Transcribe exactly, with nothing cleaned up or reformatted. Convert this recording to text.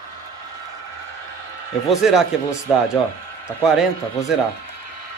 Eu vou zerar aqui a velocidade, ó. Tá quarenta, vou zerar.